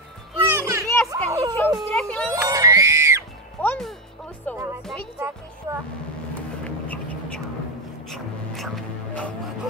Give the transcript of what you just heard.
И резко мячом стряхиваем. Он высовывается, видите? Так, еще.